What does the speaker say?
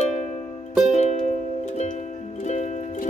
(no speech)